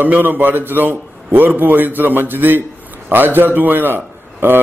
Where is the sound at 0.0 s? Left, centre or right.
Right.